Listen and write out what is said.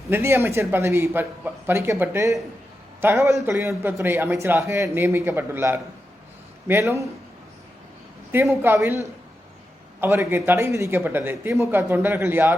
நிதியமைச்சர் பதவி பறிக்கப்பட்டு தகவல் தொழில்நுட்பத்துறை அமைச்சராக நியமிக்கப்பட்டுள்ளார். மேலும் திமுகவில் அவருக்கு தடை விதிக்கப்பட்டது. திமுக தொண்டர்கள் யாரும்.